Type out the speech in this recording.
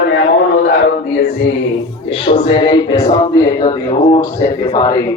এমন উদাহরণ দিয়েছি যে সূচের এই পেছন দিয়ে যদি উট যেতে পারে,